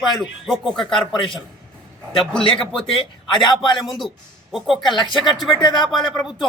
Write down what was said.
రూపాయలు ఒక్కొక్క కార్పొరేషన్. డబ్బు లేకపోతే అది ఆపాలే ముందు. ఒక్కొక్క లక్ష ఖర్చు పెట్టేది ఆపాలే ప్రభుత్వం.